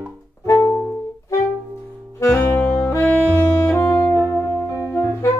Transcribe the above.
(no speech)